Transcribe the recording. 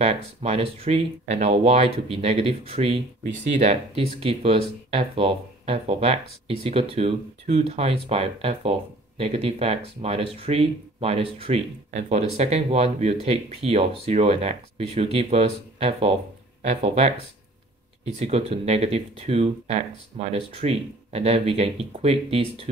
x minus 3 and our y to be negative 3, we see that this gives us f of f of x is equal to 2 times by f of negative x minus 3 minus 3. And for the second one, we'll take p of 0 and x, which will give us f of f of x is equal to negative 2x minus 3. And then we can equate these two.